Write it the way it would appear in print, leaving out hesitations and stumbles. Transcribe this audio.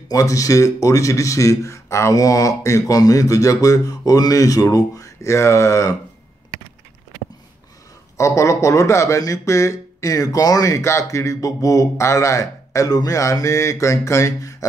Wọ́n ti ṣe oríṣiríṣi àwọn nǹkan míì tó jẹ́ pé ó ní ìṣòro. Ọ̀pọ̀lọpọ̀ ló dàbẹ́ ní pé nǹkan rìn káàkiri gbogbo ara ẹ̀, ẹlòmíì á ní kankan.